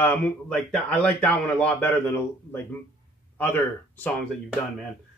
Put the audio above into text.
Like that, I like that one a lot better than like other songs that you've done, man.